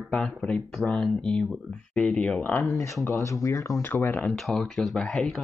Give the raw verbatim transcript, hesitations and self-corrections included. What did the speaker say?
Back with a brand new video, and in this one, guys, we are going to go ahead and talk to you guys about how you guys